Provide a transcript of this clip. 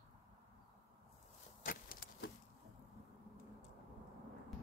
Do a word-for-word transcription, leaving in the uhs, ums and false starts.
(no speech)